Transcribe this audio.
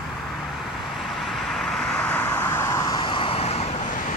(no speech)